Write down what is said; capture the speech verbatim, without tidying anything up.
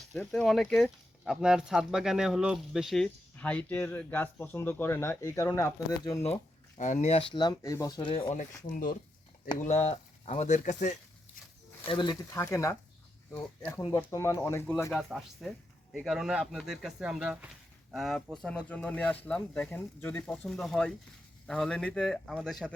তো অনেকে আপনার ছাদ বাগানে হলো বেশি হাইটের গাছ পছন্দ করে না, এই কারণে আপনাদের জন্য নিয়ে আসলাম এই বছরে অনেক সুন্দর। এগুলা আমাদের কাছে অ্যাবিলিটি থাকে না, তো এখন বর্তমান অনেকগুলা গাছ আসছে, এই কারণে আপনাদের কাছে আমরা পৌঁছানোর জন্য নিয়ে আসলাম। দেখেন, যদি পছন্দ হয় তাহলে নিতে আমাদের সাথে।